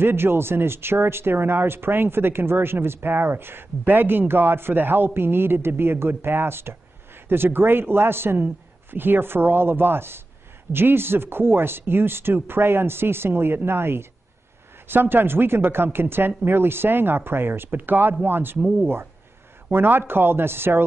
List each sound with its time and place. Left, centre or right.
0.0 s speech: right
18.6 s speech: right
19.7 s speech: right